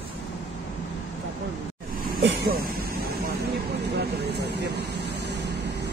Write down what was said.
Мне.